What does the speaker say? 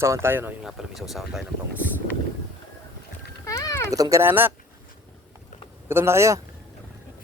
Sausawan tayo, no? Yun nga pala, may sausawan tayo ng bangus. Gutom ka na, anak? Gutom na kayo?